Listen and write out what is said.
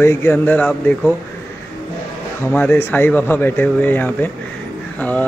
के अंदर आप देखो हमारे साईं बाबा बैठे हुए हैं यहाँ पे।